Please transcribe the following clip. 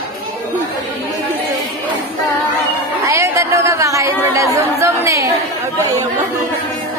Ayaw, tando ka ba kayo for the zoom zoom ni?